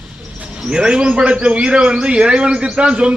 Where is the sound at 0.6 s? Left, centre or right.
Centre.